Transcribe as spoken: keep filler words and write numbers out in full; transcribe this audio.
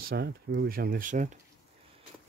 Side, rubbish on this side.